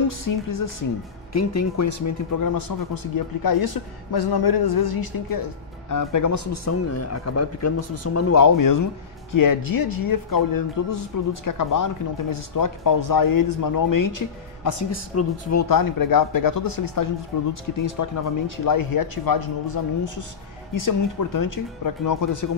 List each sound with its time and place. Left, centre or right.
0.2 s speech: left
15.7 s speech: left